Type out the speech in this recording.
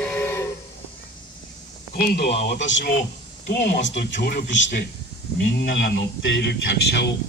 今度は私もトーマスと協力してみんなが乗っている客車を。